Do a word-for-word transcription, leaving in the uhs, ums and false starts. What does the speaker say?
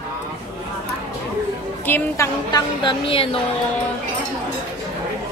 金当当的面哦。